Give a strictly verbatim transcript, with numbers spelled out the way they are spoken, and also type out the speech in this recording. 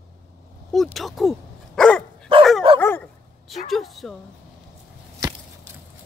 오, 초코! 짖었어.